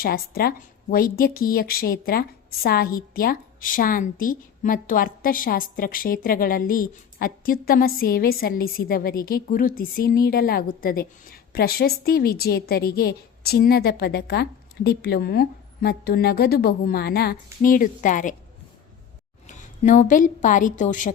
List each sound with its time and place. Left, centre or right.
0.0 s speech: left
19.5 s a woman's voice: left